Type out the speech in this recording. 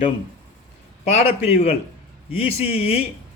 பாடப்பிரிவுகள் ECE.